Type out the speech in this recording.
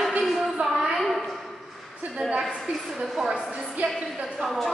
You can move on to the next piece of the course. Just get through the tunnel.